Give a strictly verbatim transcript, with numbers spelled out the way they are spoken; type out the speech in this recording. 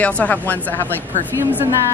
They also have ones that have like perfumes in them.